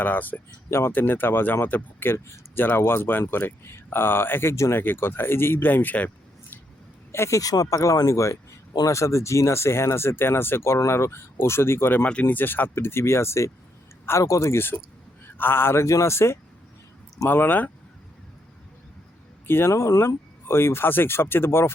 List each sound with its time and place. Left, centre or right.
0.0 s speech: left
0.7 s speech: left
2.6 s speech: left
7.1 s speech: left
12.0 s speech: centre; by 14.6 s left
15.4 s speech: left
17.2 s speech: left
19.5 s speech: left